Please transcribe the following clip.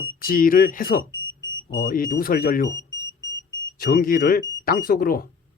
접지를 해서 이 누설전류 전기를 땅속으로